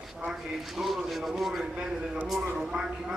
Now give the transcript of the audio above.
Fa che il dono del lavoro e il bene del lavoro non manchi mai.